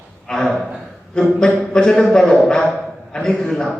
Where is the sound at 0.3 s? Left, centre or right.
Centre.